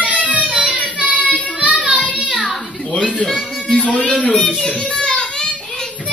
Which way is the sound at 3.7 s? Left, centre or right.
Left.